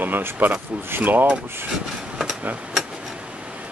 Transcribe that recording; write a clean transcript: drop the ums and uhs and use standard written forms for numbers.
Pelo menos parafusos novos, né?